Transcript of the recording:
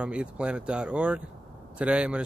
From ETHPlanet.org. Today I'm going to